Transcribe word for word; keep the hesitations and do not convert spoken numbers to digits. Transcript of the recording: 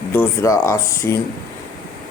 দোসরা আশ্বিন।